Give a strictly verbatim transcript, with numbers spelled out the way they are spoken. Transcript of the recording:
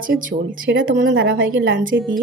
ঝোল, সেটা তোমাদের দাদাভাইকে লাঞ্চে দিয়ে।